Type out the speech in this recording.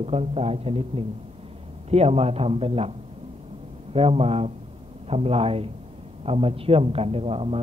ก้อนทรายชนิดหนึ่ง ที่เอามาทำเป็นหลัก แล้วมา ทำลาย เอามาเชื่อมกันเรียกว่าเอามา